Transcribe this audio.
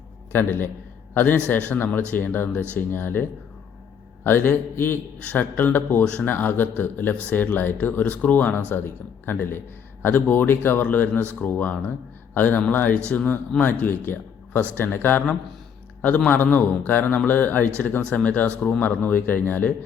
കണ്ടില്ലേ? അതിനുശേഷം നമ്മൾ ചെയ്യേണ്ടത് എന്താ വെച്ച് കഴിഞ്ഞാൽ അതിൽ ഈ ഷട്ടിലിന്റെ പോർഷന് അകത്ത് ലെഫ്റ്റ് സൈഡിലായിട്ട് ഒരു സ്ക്രൂ കാണാൻ സാധിക്കും. കണ്ടില്ലേ? അത് ബോഡി കവറിൽ വരുന്ന സ്ക്രൂ ആണ്. അത് നമ്മൾ അഴിച്ചൊന്ന് മാറ്റി വയ്ക്കുക ഫസ്റ്റ് തന്നെ. കാരണം അത് മറന്നു പോകും. കാരണം നമ്മൾ അഴിച്ചെടുക്കുന്ന സമയത്ത് ആ സ്ക്രൂ മറന്നു പോയി കഴിഞ്ഞാൽ.